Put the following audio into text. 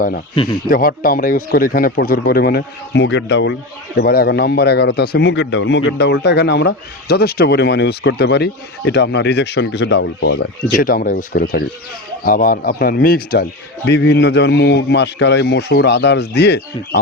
যায় না। তো হটটা আমরা ইউজ করি এখানে প্রচুর পরিমাণে মুগের ডাউল। এবার এখন নাম্বার 11-তে আছে মুগের ডাউল। মুগের ডাউলটা এখানে আমরা যথেষ্ট পরিমাণে ইউজ করতে পারি। এটা আপনার রিজেকশন কিছু ডাউল পাওয়া যায়, সেটা আমরা ইউজ করে থাকি। আবার আপনার মিক্সড ডাল বিভিন্ন যেমন মুগ, মাসকালাই, মসুর, আদার্স দিয়ে।